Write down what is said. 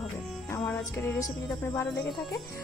হবে। আমার আজকের এই রেসিপি যদি আপনার ভালো লেগে থাকে,